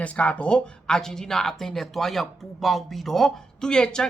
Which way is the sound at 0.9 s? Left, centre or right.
Centre.